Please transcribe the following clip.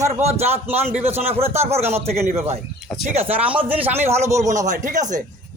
পর জাত মান বিবেচনা করে তারপর আমার থেকে নিবে ভাই। ঠিক আছে, আর আমার জিনিস আমি ভালো বলবো না ভাই, ঠিক আছে।